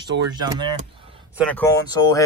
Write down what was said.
Storage down there. Center console.